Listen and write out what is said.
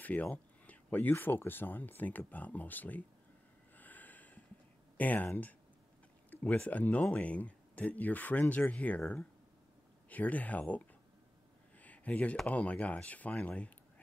Feel, what you focus on, think about mostly, and with a knowing that your friends are here, here to help. And he gives you, oh my gosh, finally.